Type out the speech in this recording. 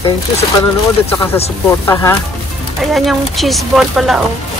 Thank you sa panonood at saka sa suporta ha. Ayan yung cheese ball pala oh.